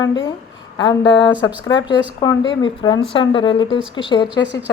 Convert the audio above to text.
And subscribe చేసుకోండి. మీ friends and రిలేటివ్స్కి share చేసి.